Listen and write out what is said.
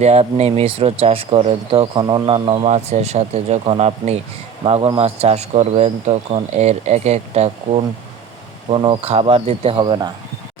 আপনি মিশ্র চাষ করেন, তখন অন্যান্য মাছের সাথে যখন আপনি মাগুর মাছ চাষ করবেন, তখন এর এক একটা কোনো খাবার দিতে হবে না।